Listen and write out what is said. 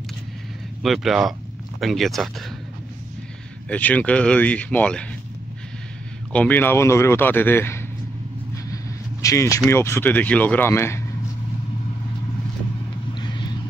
Nu e prea înghețat. Deci încă îi moale. Combina având o greutate de 5800 de kilograme.